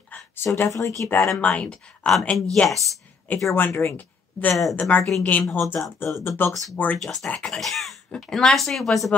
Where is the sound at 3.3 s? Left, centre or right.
Left.